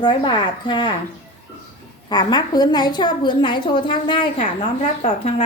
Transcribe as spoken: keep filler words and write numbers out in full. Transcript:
ร้อยบาทค่ะ ค่ะมักผืนไหนชอบผืนไหนโทรทักได้ค่ะ น้อมรับตอบทาง